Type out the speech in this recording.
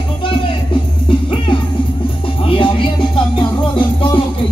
Compadre. Y aviéntame al ruedo el toro que.